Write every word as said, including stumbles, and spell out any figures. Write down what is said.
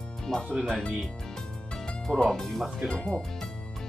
まあ、それなりにフォロワーもいますけども。